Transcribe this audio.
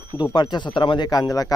दुपारच्या सत्रामध्ये कांद्याला.